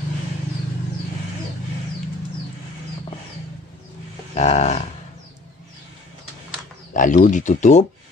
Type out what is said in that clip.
Nah, lalu ditutup.